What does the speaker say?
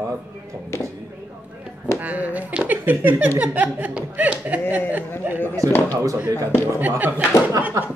童子。諗住你所以口才幾緊要啊嘛。